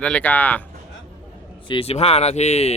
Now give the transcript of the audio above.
นาฬิกา45 นาที